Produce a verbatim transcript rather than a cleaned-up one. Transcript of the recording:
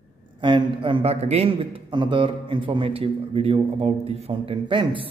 And I'm back again with another informative video about the fountain pens.